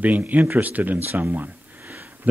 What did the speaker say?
Being interested in someone.